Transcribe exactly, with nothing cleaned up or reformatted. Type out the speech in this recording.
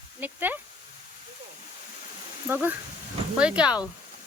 निघते बघू. होय क्या?